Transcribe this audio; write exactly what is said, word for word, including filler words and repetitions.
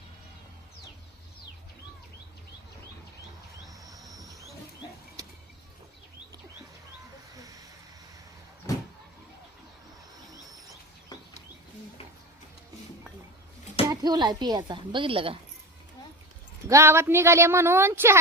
चहा ठेवलाय पियाचा, बघितलं का? गावात निघाले म्हणून चहा.